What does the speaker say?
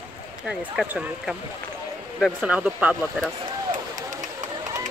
Ja neskáčem nikam. Iba by som náhodou padla teraz.